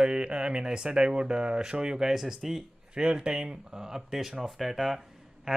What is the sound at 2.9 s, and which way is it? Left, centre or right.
Speech, right.